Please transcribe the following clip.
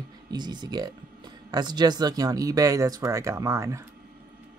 easy to get. I suggest looking on eBay, that's where I got mine.